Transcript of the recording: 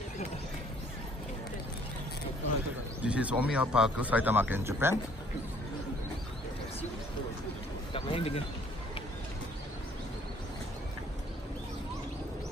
This is Omiya Park, Saitama-ken, Japan.